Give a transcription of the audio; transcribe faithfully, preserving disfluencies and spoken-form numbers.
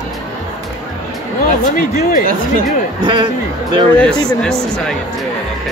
No, let me do it. Let me do it. There we go. This, this is how you do it, okay?